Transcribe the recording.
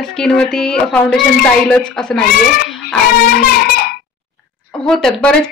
स्किनवरती foundation जाईलच असं नाही आहे आणि होतात बरेच.